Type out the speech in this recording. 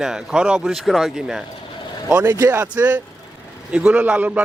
ঘর অপরিষ্কার হয় কিনা। অনেকে আছে এগুলো লালন পালন।